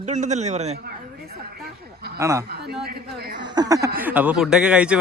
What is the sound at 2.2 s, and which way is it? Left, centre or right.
Speech, centre.